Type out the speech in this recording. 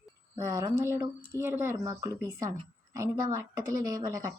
വേറെ ഒന്നുമല്ലടോ, ഈ ഒരു തെർമോക്കോൾ പീസാണ്. അതിനിതാ വട്ടത്തിൽ ഇതേപോലെ കട്ട്.